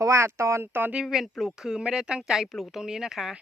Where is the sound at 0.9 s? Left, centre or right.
Centre.